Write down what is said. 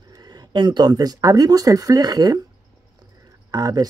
Entonces, abrimos el fleje. A ver.